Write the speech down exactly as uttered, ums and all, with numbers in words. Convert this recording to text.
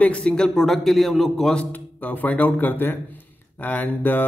एक single product के लिए हम लोग cost find out करते हैं एंड।